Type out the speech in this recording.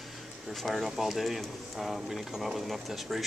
We were fired up all day, and we didn't come out with enough desperation.